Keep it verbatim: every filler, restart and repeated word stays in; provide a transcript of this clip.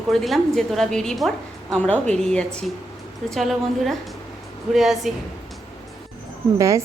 করে দিলাম যে তোরা বেরিয়ে পড়, আমরাও বেরিয়ে যাচ্ছি। তো চলো বন্ধুরা, ঘুরে আসি। ব্যাস।